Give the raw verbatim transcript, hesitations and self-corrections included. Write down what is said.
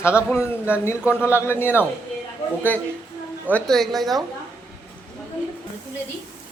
সাদা ফুল নীলকণ্ঠ লাগলে নিয়ে নাও ওকে, ওই তো এগুলাই দাও। তুলে দিই।